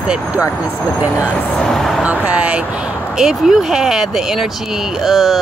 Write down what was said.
That darkness within us, okay? If you had the energy of